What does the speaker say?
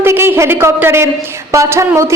থেকেই হেলিকপ্টারে পাঠানমতি।